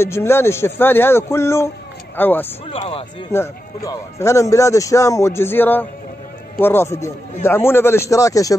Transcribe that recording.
الجملاني الشفالي هذا كله عواس. كله عواس. نعم. كله عواس. غنم بلاد الشام والجزيرة والرافدين. ادعمونا بالاشتراك يا شباب.